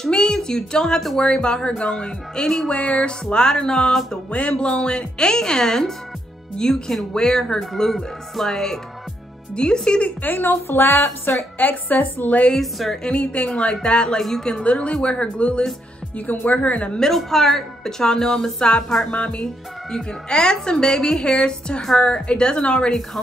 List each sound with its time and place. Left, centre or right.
0.1 s a woman's voice: centre
2.7 s a woman's voice: left; by 4.0 s centre
4.3 s a woman's voice: left; by 8.7 s centre
9.6 s a woman's voice: left
10.2 s a woman's voice: left
12.5 s a woman's voice: centre
13.0 s a woman's voice: left
17.0 s speech: centre
19.1 s a woman's voice: left
19.9 s a woman's voice: centre